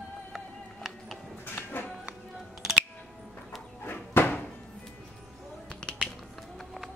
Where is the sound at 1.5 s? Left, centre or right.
Left.